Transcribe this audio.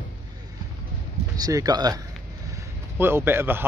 So you've got a little bit of a